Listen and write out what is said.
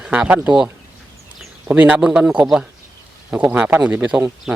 5,000 ตัว ผมสินับเบิ่งก่อนครบบ่ คันครบ 5,000 ก็สิไปส่งนะ